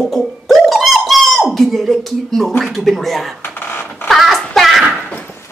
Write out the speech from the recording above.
Ngũkũ nginya ĩrekie no ũruge itumbĩ na ũrĩaga. Pasta.